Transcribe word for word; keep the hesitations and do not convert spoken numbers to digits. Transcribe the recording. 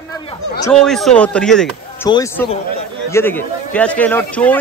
चौबीस सौ बहत्तर। ये देखिए चौबीस सौ बहत्तर। ये देखिए प्याज के लॉट चौबीस।